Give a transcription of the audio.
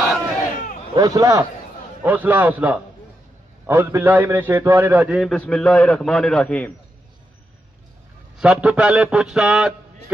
حوصلہ، حوصلہ، حوصلہ۔ اعوذ باللہ من الشیطان الرجیم، بسم اللہ الرحمن الرحیم۔ سب تو پہلے پچھساں۔